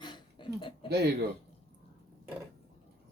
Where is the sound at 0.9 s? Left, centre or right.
Right.